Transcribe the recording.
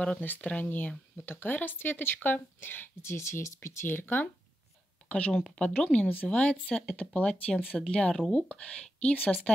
Оборотной стороне вот такая расцветочка. Здесь есть петелька. Покажу вам поподробнее. Называется это полотенце для рук. И в составе